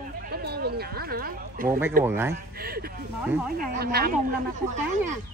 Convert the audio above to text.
Có mua quần nhỏ nữa. Mua mấy cái quần ấy. Mỗi ngày mỗi mùng là mặc một cái nha.